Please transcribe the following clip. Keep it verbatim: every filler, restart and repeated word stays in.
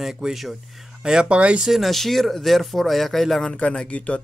Equation. Aya pakaisa na shear, therefore aya kailangan ka na gito.